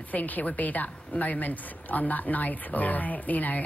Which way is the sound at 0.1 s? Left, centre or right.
Left.